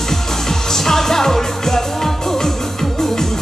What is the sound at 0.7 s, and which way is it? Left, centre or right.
Music, centre.